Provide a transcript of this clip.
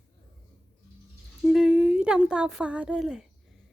นี่ดำตาฟ้าด้วยเลย